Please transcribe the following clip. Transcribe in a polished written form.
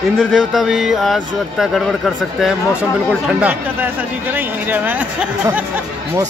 इंद्र देवता भी आज लगता है गड़बड़ कर सकते हैं, मौसम बिल्कुल ठंडा। ऐसा जी करें यहीं रहे। मौसम।